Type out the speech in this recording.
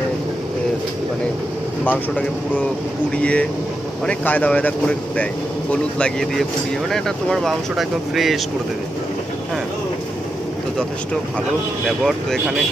মানে মাংসটাকে পুরো পুড়িয়ে অনেক কায়দা বায়দা করে দেয়, হলুদ লাগিয়ে দিয়ে পুড়িয়ে, মানে এটা তোমার মাংসটা একদম ফ্রেশ করে দেবে। হ্যাঁ, তো যথেষ্ট ভালো ব্যবহার। তো এখানে।